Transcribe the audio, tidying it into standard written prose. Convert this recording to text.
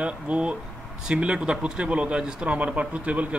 वो similar to the truth table होता है। जिस तरह हमारे पास ट्रुथ टेबल के।